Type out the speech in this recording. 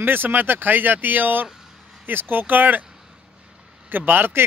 लंबे समय तक खाई जाती है और इस कोकड़ के भारत के।